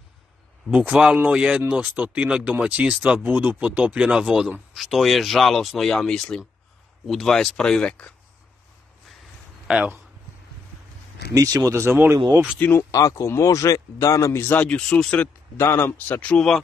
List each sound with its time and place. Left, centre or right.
0.7 s speech: centre
9.7 s speech: centre
11.3 s speech: right
12.5 s speech: left
12.9 s speech: left
14.4 s speech: left
14.7 s speech: centre
15.5 s speech: left
16.2 s speech: centre